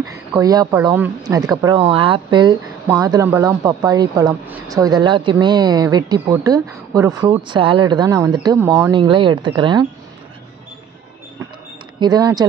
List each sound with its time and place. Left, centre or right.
0.0 s a woman's voice: centre
12.0 s a woman's voice: centre